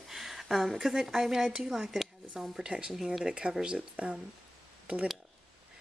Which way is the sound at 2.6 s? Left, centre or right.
Right.